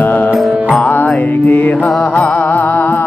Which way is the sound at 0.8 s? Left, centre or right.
Left.